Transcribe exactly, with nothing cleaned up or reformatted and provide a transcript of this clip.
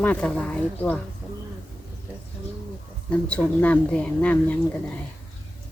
มาถวายตัว น้ำส้มน้ำแดงน้ำหยังก็ได้